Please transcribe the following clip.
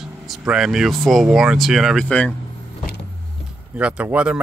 It's brand new, full warranty and everything. You got the weather